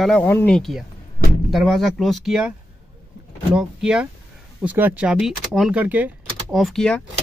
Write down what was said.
ताला ऑन नहीं किया, दरवाज़ा क्लोज किया, लॉक किया, उसके बाद चाबी ऑन करके ऑफ किया।